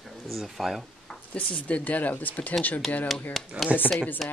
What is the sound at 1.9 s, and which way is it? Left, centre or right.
Speech, left.